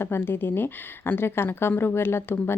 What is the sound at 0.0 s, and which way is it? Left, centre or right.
Speech, left.